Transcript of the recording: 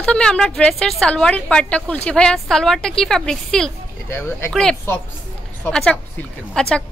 প্রথমে আমরা ড্রেসের সালোয়ারের পার্টটা খুলছি। ভাইয়া, সালোয়ারটা কি fabric? Silk? Crepe. আচ্ছা। সিল্কের। আচ্ছা।